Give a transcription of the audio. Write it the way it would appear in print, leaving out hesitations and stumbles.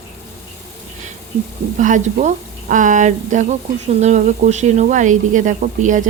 ভাজবো। আর দেখো খুব সুন্দরভাবে কষিয়ে নেবো। আর এইদিকে দেখো পেঁয়াজ।